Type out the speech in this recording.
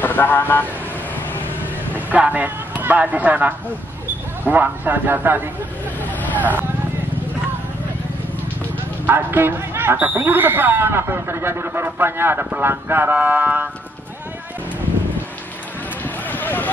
Pertahanan Kane kembali di sana, buang saja tadi. Akil angkat tinggi ke depan, apa yang terjadi rupa-rupanya ada pelanggaran.